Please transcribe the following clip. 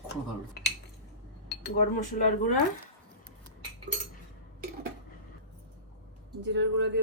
গরম মশলার গুঁড়া, জিরার গুঁড়া দিয়ে।